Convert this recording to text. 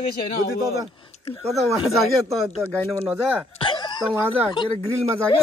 बुद्धि त उहाँ जा के, त गाइनोमा नजा, त उहाँ जा, के अरे ग्रिलमा जा के।